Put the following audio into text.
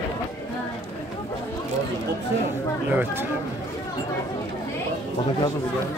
Evet.